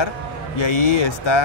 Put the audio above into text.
Y ahí está.